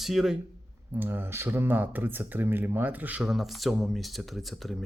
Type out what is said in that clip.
Сірий, ширина 33 мм, ширина в цьому місці 33.